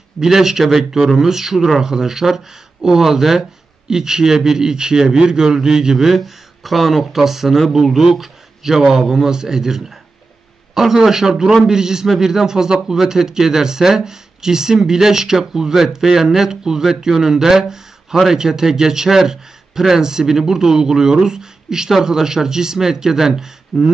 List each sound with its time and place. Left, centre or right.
0.2 s a man's voice: centre
6.0 s speech: centre
7.1 s a man's voice: centre